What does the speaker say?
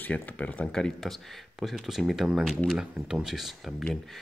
Cierto, pero tan caritas, pues estos imitan una angula, entonces también.